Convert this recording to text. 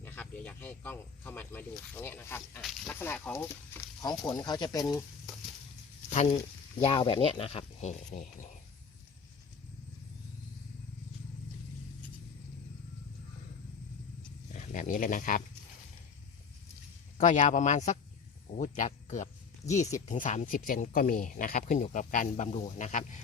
นะครับ เดี๋ยวอยากให้กล้องเข้ามาดูตรงนี้นะครับลักษณะของผลเขาจะเป็น พันยาวแบบนี้นะครับนี่นี่นี่ แบบนี้เลยนะครับ ก็ยาวประมาณสัก จากเกือบ 20-30 เซนก็มีนะครับ ขึ้นอยู่กับการบำรุงนะครับ